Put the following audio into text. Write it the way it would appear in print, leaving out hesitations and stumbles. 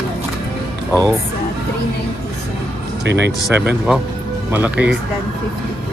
Oh, It's 397. 397. Wow, malaki. Less than 50.